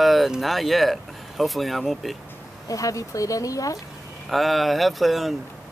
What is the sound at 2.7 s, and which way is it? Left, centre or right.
Speech, left.